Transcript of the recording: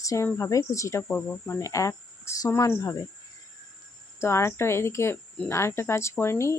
সেমভাবে কুচিটা করব, মানে এক সমানভাবে। তো আরেকটা এদিকে আরেকটা কাজ করে নিই।